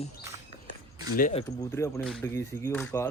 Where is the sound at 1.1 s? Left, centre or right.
Left.